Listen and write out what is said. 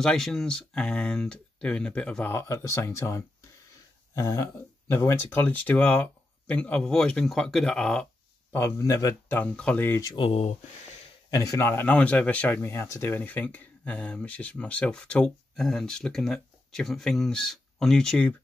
And doing a bit of art at the same time. Never went to college to do art. I've always been quite good at art, but I've never done college or anything like that. No one's ever showed me how to do anything. It's just myself taught and just looking at different things on YouTube.